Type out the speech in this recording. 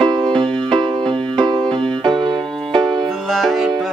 The light.